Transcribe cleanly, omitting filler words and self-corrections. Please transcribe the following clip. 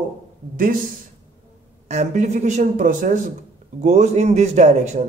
This amplification process goes in this direction.